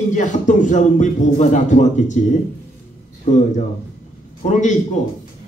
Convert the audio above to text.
이제 합동수사본부의 보고가 다 들어왔겠지. 그런 게 있고.